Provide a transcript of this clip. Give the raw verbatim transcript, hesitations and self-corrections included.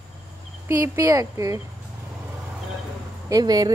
P P ആക്ക്. ഏ വെറു.